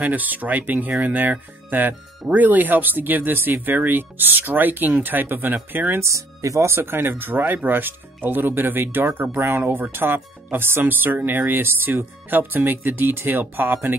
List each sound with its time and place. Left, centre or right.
0.0 s speech: right
6.0 s speech: right